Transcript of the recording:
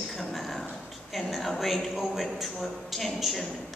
Come out, and I went over to attention.